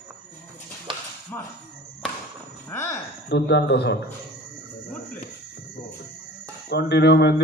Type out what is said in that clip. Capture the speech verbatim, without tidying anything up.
দুর্দান্ত shot. Continue.